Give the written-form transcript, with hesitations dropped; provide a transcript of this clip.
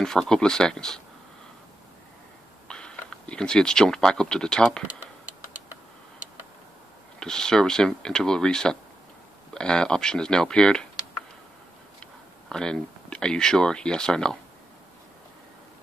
For a couple of seconds. You can see it's jumped back up to the top. There's a service interval reset option has now appeared. And then, are you sure? Yes or no?